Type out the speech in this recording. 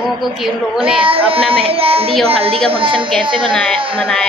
को कि उन लोगों ने अपना मेहंदी और हल्दी का फंक्शन कैसे मनाया।